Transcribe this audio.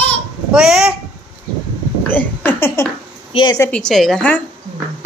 ओए, ये ऐसे पीछे आएगा. हाँ.